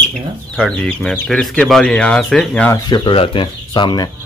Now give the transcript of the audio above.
Third week में। फिर इसके बाद ये यहाँ से यहाँ शिफ्ट हो जाते हैं सामने।